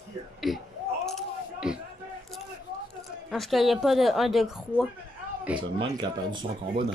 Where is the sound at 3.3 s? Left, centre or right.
Centre.